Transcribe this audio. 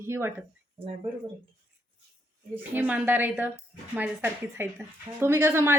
ही वाटत नाही. नाही, बरोबर आहे की. इमानदार आहे इथं, माझ्यासारखीच आहे इथं. तुम्ही कसं माझ्या.